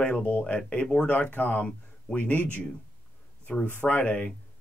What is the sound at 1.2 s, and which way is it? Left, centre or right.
Speech, left.